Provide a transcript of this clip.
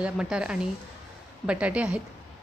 मटार आणि बटाटे आहेत.